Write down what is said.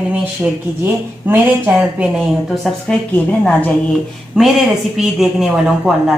में शेयर कीजिए। मेरे चैनल पे नए हो तो सब्सक्राइब किए बिना ना जाइए। मेरे रेसिपी देखने वालों को अल्लाह।